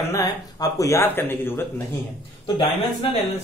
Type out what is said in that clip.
करना है, आपको याद करने की जरूरत नहीं है। तो डायमेंशनल।